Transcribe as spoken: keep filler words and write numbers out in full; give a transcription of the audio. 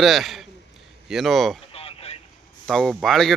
ಏನೋ ತಾವು ಬಾಳೆಗಿಡ.